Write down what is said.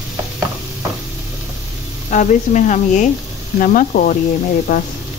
अब इसमें हम ये नमक और ये मेरे पास।